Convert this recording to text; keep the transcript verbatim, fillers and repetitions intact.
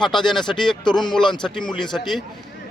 फाटा देण्यासाठी एक तरुण मुलांसाठी, मुलींसाठी.